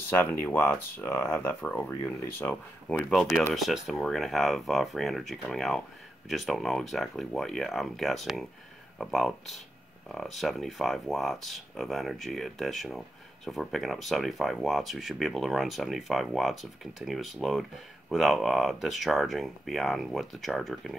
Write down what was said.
70 watts, have that for overunity. So when we build the other system, we're going to have free energy coming out. We just don't know exactly what yet. I'm guessing about 75 watts of energy additional. So if we're picking up 75 watts, we should be able to run 75 watts of continuous load without discharging beyond what the charger can